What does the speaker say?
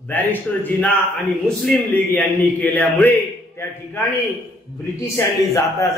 Barrister जिना आणि मुस्लिम league यांनी केल्यामुळे त्या ठिकाणी ब्रिटिशांनी जाता.